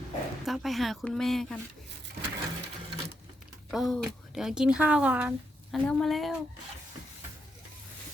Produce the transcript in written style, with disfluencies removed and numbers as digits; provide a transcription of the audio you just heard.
ก็ไปหาคุณแม่กัน เออ เดี๋ยวกินข้าวก่อน มาเร็วมาเร็ว